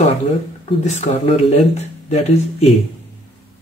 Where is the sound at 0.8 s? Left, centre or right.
Left.